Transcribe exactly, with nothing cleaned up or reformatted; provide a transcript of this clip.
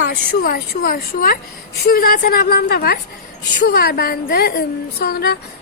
Var, şu var, şu var, şu var. Şu zaten ablamda var. Şu var bende. Im, Sonra.